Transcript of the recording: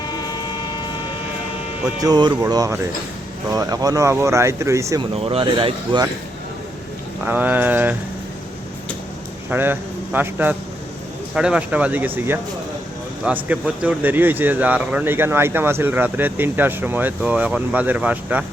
প্রচুর বড় আকারে। তো এখনো আবার রাইত রইছে মনে করো, আর এই রাইত পুয়ার 5:30, 5:30 বাজি গেছে গিয়া। তো আজকে প্রচুর দেরি হইছে, যার কারণে এখানে আইতাম আছিল রাত্রে 3টার সময়, তো এখন বাজের 5টা।